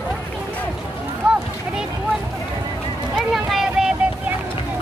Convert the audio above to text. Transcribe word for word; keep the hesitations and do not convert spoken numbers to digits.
Wow, ada ituan. Kan yang kayak bebek yang.